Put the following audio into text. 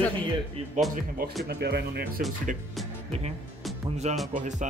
देखें ये बॉक्स देखें, बॉक्स कितना प्यारा इन्होंने सिर्फ देखें, हुंजा कोहिस्तान।